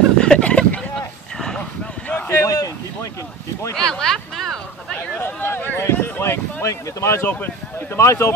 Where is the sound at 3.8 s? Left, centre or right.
Centre.